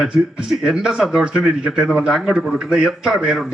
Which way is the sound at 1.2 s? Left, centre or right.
Right.